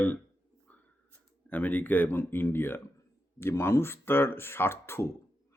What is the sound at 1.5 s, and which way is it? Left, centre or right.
Speech, left.